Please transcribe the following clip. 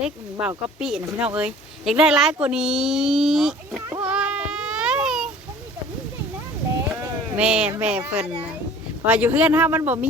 ล็กบ่าวก๊อปปี้นะพี่น้องเอ้ยอยากได้หลายกว่านี้โอ้ย แม่เพิ่นน่ะเพออยู่เฮือนเฮามันบ่มี